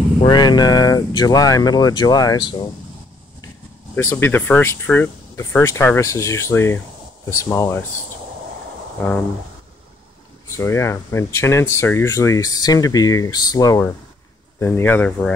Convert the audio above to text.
We're in July, middle of July, so this will be the first fruit. The first harvest is usually the smallest. So yeah, and Chinense are usually seem to be slower than the other